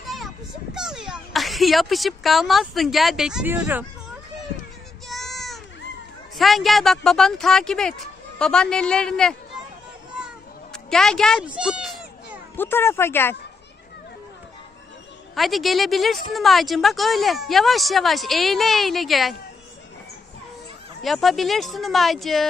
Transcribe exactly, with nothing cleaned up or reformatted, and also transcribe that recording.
Yapışıp kalıyor. Yapışıp kalmazsın, gel bekliyorum. Korkuyorum, ineceğim. Sen gel bak, babanı takip et. Babanın ellerini. Gel gel bu, bu tarafa gel. Hadi gelebilirsin Umay'cığım. Bak öyle yavaş yavaş eğile eğile gel. Yapabilirsin Umay'cığım.